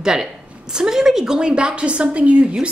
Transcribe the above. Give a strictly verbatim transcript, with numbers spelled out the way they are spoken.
That it, some of you may be going back to something you used